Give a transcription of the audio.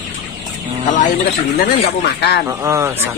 Kalau ayam kedinginan kan nggak mau makan. Nah,